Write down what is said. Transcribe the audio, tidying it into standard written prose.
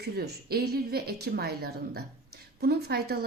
Dökülür. Eylül ve Ekim aylarında. Bunun faydaları.